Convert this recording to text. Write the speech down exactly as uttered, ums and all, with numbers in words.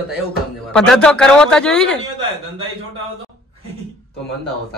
એવું કામ છે મારે. પણ ધંધો કરવો તો જોઈએ ને. ધંધા છોટા હતો. તો મંદા હોતા.